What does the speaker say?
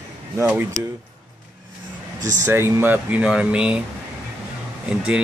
You know what we do? Just set him up, you know what I mean? And then